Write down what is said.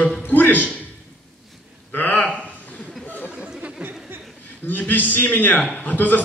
Куришь? Да. Не беси меня, а то.